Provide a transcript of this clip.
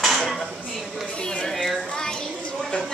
Can't even do anything with her hair.